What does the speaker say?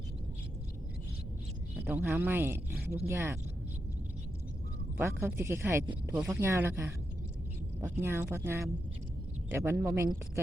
บ่ต้องหาไม้ยุ่งยาก ฝักเขาสิคล้ายๆ ถั่วฝักยาวล่ะค่ะ ฝักยาวฝักงาม แต่มันบ่แม่น